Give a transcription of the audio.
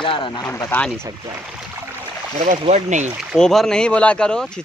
आ रहा ना, हम बता नहीं सकते, मेरे पास वर्ड नहीं है। ओवर नहीं बोला करो।